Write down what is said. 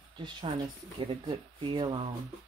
Just trying to get a good feel on.